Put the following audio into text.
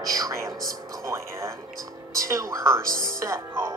Transplant to herself.